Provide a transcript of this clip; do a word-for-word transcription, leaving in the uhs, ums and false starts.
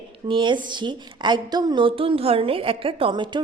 নিয়ে এসেছি একদম নতুন ধরনের একটা টমেটো।